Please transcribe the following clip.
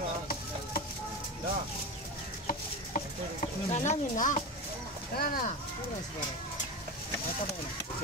என்ன மீனா?